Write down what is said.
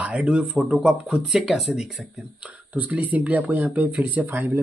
Hide हुए photo को आप खुद से कैसे देख सकते हैं। तो उसके लिए सिंपली आपको यहाँ पे फिर से फाइल वाले।